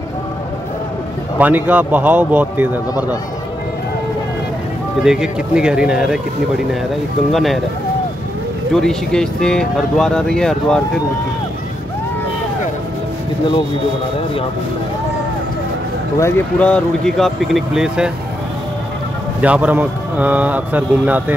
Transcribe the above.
पानी का बहाव बहुत तेज़ है, ज़बरदस्त। ये देखिए कितनी गहरी नहर है, कितनी बड़ी नहर है। ये गंगा नहर है जो ऋषिकेश से हरिद्वार आ रही है, हरिद्वार से रुड़की। कितने लोग वीडियो बना रहे हैं और यहाँ घूमना है। तो भाई ये पूरा रुड़की का पिकनिक प्लेस है जहाँ पर हम अक्सर घूमने आते हैं।